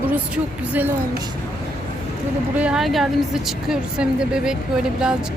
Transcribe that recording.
Burası çok güzel olmuş. Böyle buraya her geldiğimizde çıkıyoruz. Hem de bebek böyle birazcık.